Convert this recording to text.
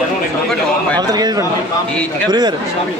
అవతలకి వెళ్ళిపోండి గురుగారు.